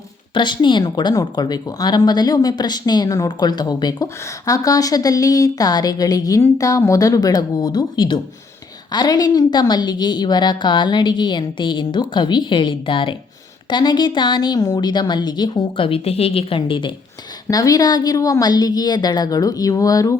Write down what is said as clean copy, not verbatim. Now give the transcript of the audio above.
ಪ್ರಶ್ನೆಯನ್ನು ಕೂಡ ನೋಡ್ಕೊಳ್ಬೇಕು. ಆರಂಭದಲ್ಲಿ ಒಮ್ಮೆ ಪ್ರಶ್ನೆಯನ್ನು ನೋಡ್ಕೊಳ್ತಾ ಹೋಗಬೇಕು. ಆಕಾಶದಲ್ಲಿ ತಾರೆಗಳಿಗಿಂತ ಮೊದಲು ಬೆಳಗುವುದು ಇದು. ಅರಳಿ ನಿಂತ ಮಲ್ಲಿಗೆ ಇವರ ಕಾಲ್ನಡಿಗೆಯಂತೆ ಎಂದು ಕವಿ ಹೇಳಿದ್ದಾರೆ. ತನಗೆ ತಾನೇ ಮೂಡಿದ ಮಲ್ಲಿಗೆ ಹೂ ಕವಿತೆ ಹೇಗೆ ಕಂಡಿದೆ? ನವಿರಾಗಿರುವ ಮಲ್ಲಿಗೆಯ ದಳಗಳು ಇವರು.